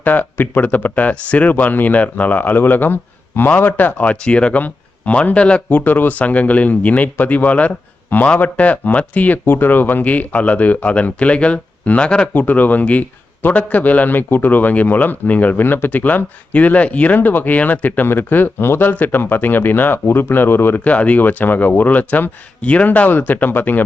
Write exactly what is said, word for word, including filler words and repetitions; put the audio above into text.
பிற்படுத்தப்பட்ட சிறுபான்மையினர் நல அலுவலகம், மாவட்ட ஆட்சியரகம், மண்டல கூட்டுறவு சங்கங்களின் இணைப்பதிவாளர், மாவட்ட மத்திய கூட்டுறவு வங்கி அல்லது அதன் கிளைகள், நகர கூட்டுறவு வங்கி, தொடக்க வேளாண்மை கூட்டுறவு வங்கி மூலம் நீங்கள் விண்ணப்பிச்சுக்கலாம். இதில் இரண்டு வகையான திட்டம் இருக்கு. முதல் திட்டம் பார்த்தீங்க அப்படின்னா உறுப்பினர் ஒருவருக்கு அதிகபட்சமாக ஒரு லட்சம். இரண்டாவது திட்டம் பார்த்தீங்க.